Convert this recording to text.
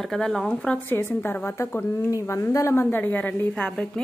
కదా, long frocks చేసిన తర్వాత కొన్ని వందల మంది అడిగారండి ఈ ఫ్యాబ్రిక్ని.